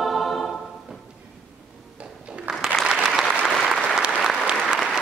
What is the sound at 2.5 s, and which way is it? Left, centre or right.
Applause, right.